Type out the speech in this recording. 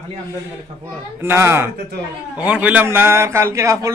না, অখন কইলাম না, কালকে কাপড়।